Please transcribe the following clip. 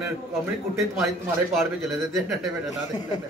हमने कुट्टे तुम्हारे पाड़ पे चले थे, डंडे पे डंडा, दे डंडे।